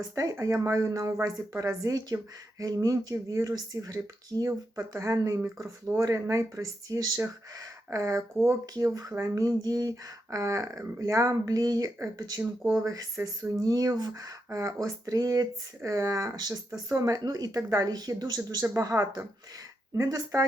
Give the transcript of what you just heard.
Гостей, а я маю на увазі паразитів, гельмінтів, вірусів, грибків, патогенної мікрофлори, найпростіших коків, хламідій, лямблій, печінкових сисунів, остриць, шистосоми, ну і так далі. Їх є дуже-дуже багато. Недостатньо.